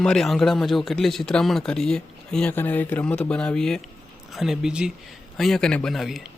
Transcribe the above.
અમારે આંગણામાં જો કેટલી ચિતરામણ કરીએ, અહીંયા કને એક રમત બનાવીએ અને બીજી અહીંયા કને બનાવીએ.